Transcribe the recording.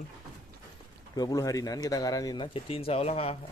20 harinan kita karantina. Jadi insya Allah.